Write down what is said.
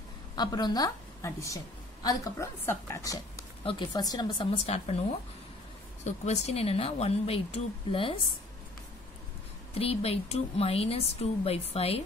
அப்புறம் தான் அடிஷன், அதுக்கப்புறம் subtraction. Okay, first நம்ம சம்ம ஸ்டார்ட் பண்ணுவோம். ஸோ கொஸ்டின் என்னன்னா 1/2 plus 3/2 minus 2/5.